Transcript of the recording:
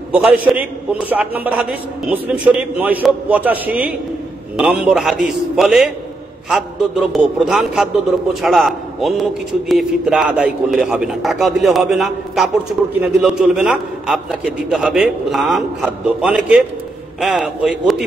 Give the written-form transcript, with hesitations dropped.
বুখারী শরীফ 1508 নম্বর হাদিস, মুসলিম শরীফ 985 নম্বর হাদিস। ফলে খাদ্যদ্রব্য, প্রধান খাদ্যদ্রব্য ছাড়া অন্য কিছু দিয়ে ফিতরা আদায় করলে হবে না, টাকা দিলে হবে না, কাপড় চোপড় কিনে দিলেও চলবে না, আপনাকে দিতে হবে প্রধান খাদ্য। অনেকে ওই অতি